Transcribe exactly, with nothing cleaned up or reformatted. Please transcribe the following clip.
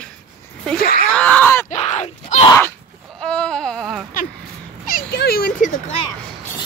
Ah! Ah! Ah! I'm going into the glass.